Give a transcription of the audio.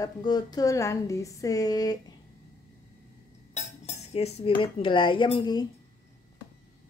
Nggo dolan dhisik. Wis wiwit nglayem iki.